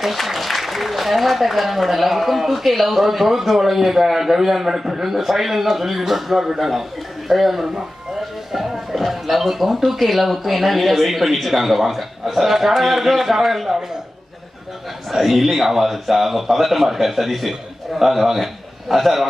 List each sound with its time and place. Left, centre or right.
0.0 s speech: centre
15.1 s speech: centre